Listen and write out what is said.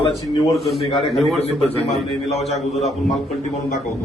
मालाची निवड करणे, गाड्या खाली करणे, निवड सुद्धा चांगली. पलटी मारणे, निलावाच्या अगोदर आपण माल पलटी मारून दाखवतो.